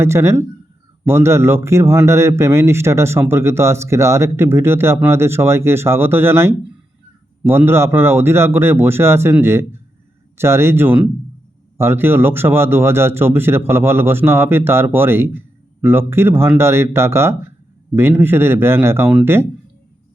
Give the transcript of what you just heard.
Channel. বন্ধুরা, লক্ষ্মীর ভাণ্ডারের পেমেন্ট স্ট্যাটাস সম্পর্কিত আজকের আরেকটি ভিডিওতে আপনাদের সবাইকে স্বাগত জানাই। বন্ধুরা, আপনারা অধীর আগ্রহে বসে আছেন যে 4ই জুন ভারতীয় লোকসভা 2024-এর ফলাফল ঘোষণা হবে, তারপরেই লক্ষ্মীর ভাণ্ডারের টাকা বেনিফিশিয়ারিদের ব্যাঙ্ক অ্যাকাউন্টে।